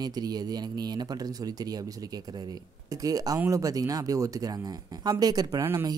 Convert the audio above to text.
தெரியாது, எனக்கு நீ என்ன பண்ணுறதுன்னு சொல்லி தெரியும் அப்படின்னு சொல்லி கேட்குறாரு. அதுக்கு அவங்களும் பார்த்தீங்கன்னா அப்படியே ஒத்துக்கிறாங்க. அப்படியே கட் பண்ணால் நம்ம.